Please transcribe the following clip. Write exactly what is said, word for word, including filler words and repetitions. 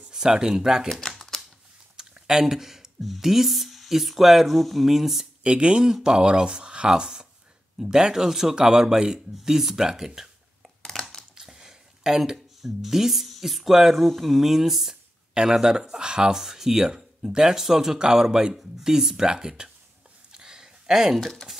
certain bracket. And this square root means again power of half, that also covered by this bracket. And this square root means another half here, that's also covered by this bracket. And